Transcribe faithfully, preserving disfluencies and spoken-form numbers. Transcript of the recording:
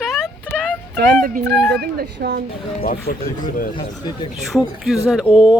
Ben de bineyim dedim de şu an Bak bakayım sıraya sen. Çok güzel. Oo.